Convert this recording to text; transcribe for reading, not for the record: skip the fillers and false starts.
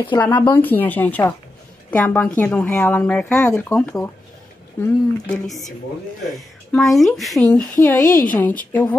Aqui lá na banquinha, gente, ó. Tem a banquinha de R$1 lá no mercado, ele comprou. Delícia. Mas, enfim. E aí, gente, eu vou.